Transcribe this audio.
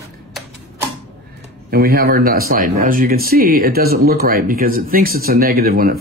And we have our slide. As you can see, it doesn't look right because it thinks it's a negative when it